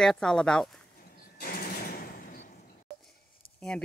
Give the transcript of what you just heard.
That's all about. And